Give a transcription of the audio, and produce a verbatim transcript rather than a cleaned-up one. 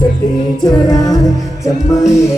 จะดีจะร้ายจะไม่